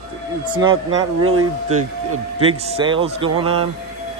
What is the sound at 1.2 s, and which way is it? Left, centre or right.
Speech, right.